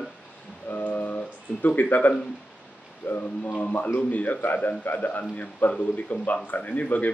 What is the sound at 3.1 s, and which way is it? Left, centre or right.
A man's voice, left.